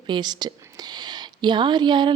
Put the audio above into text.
Waste. யார் யாரெல்லாம்.